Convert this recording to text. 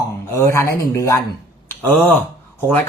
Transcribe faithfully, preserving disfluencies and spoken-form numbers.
เออ ทานได้หนึ่งเดือน เออหกร้อย